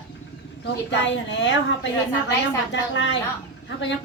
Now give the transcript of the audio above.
ตกใจหั้นแหล้วเฮาไปเห็นเฮาก็ยังบ่จักลาย เฮาก็ยัง